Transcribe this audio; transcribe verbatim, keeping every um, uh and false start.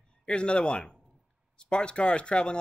Here's another one. Sports cars traveling.